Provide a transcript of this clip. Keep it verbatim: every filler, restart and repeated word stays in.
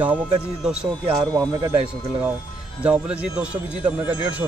जहाँ वो कहा जी दो सौ की हार, वहाँ हमने कहा ढाई सौ के लगाओ। जहाँ बोले जी दो सौ की जीत, हमने कहा डेढ़ सौ।